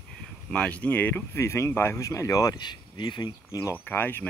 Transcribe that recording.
mais dinheiro vivem em bairros melhores, vivem em locais